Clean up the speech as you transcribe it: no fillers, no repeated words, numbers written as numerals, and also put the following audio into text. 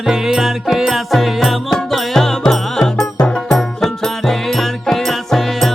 আর কে আছে এমন দয়াবান, সংসারে আর কে আছে?